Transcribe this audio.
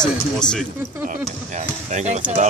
We'll see. Okay, yeah. Thank you. תודה.